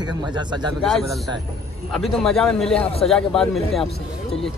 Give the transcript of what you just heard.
मजा सजा में कैसे बदलता है। अभी तो मजा में मिले हैं आप, सजा के बाद मिलते हैं आपसे। चलिए।